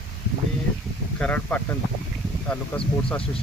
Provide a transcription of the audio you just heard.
मी Karad Patan तालुका sports association.